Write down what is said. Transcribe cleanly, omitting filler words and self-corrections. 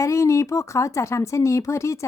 รีส์นี้พวกเขาจะทำเช่นนี้เพื่อที่จะ